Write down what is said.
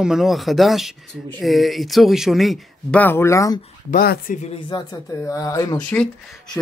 מנוע חדש, ייצור ראשוני בעולם, בציוויליזציה האנושית.